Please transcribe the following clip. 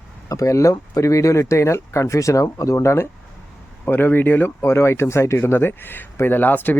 അപ്പോൾ എല്ലാം ഒരു വീഡിയോയിൽ ഇട്ട് കഴിഞ്ഞാൽ കൺഫ്യൂഷൻ ആവും. അതുകൊണ്ടാണ് ഓരോ വീഡിയോയിലും ഓരോ ഐറ്റംസ് ആയിട്ട് ഇടുന്നത്. അപ്പോൾ ഇത് ലാസ്റ്റ്.